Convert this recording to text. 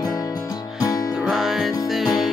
The right things.